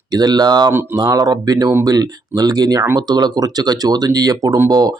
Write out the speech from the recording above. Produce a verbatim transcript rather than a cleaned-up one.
ഇതെല്ലാം നാളെ റബ്ബിന്റെ മുമ്പിൽ നൽകിയ നിഅമത്തുകളെക്കുറിച്ചൊക്കെ ചോദ്യം ചെയ്യപ്പെടുമ്പോൾ.